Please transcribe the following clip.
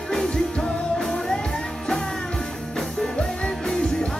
Leaves you cold at times, the way it leaves you.